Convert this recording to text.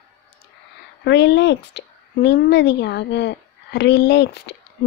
Relaxed நிம்மதியாக. Relaxed.